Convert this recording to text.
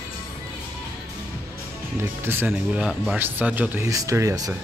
দেখতেছেন এগুলা বার্সার যত হিস্টোরি আছে।